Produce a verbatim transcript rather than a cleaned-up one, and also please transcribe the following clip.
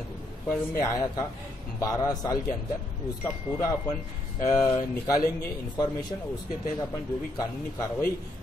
पर में आया था बारह साल के अंदर, उसका पूरा अपन निकालेंगे इन्फॉर्मेशन और उसके तहत अपन जो भी कानूनी कार्रवाई।